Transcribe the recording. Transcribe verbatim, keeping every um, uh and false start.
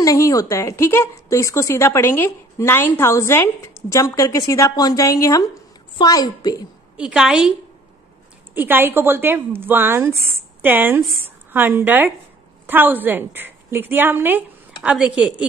नहीं होता है, ठीक है। तो इसको सीधा पढ़ेंगे nine thousand, jump करके सीधा पहुंच जाएंगे हम फाइव पे। इकाई, इकाई को बोलते हैं once, tense, hundred, thousand, लिख दिया हमने। अब देखिए।